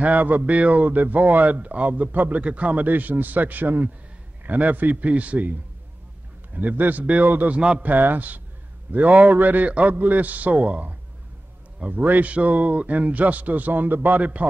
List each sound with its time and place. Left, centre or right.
0.0 s a man's voice: right
7.5 s a man's voice: centre
7.8 s a man's voice: right